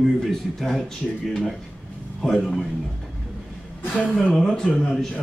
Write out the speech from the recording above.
Művészi tehetségének, hajlamainak. Szemben a racionális.